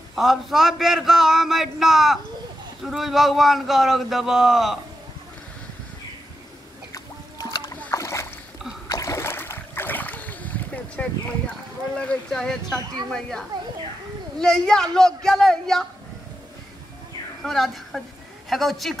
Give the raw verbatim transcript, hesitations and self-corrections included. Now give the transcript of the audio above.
अब सब बेर का हम एहिठिना सूरज भगवान के अर्घ देबऽ। छठि मैया गोर लगै चाहे छठी मैया लैया लोग गेलै या हमरा हेगो।